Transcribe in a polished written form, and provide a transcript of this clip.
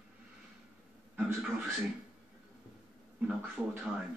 That was a prophecy. Knock 4 times.